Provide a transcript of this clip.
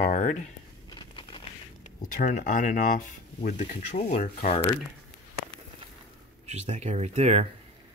Card will turn on and off with the controller card, which is that guy right there.